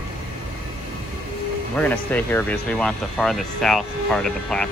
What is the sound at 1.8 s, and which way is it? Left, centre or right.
Speech, centre.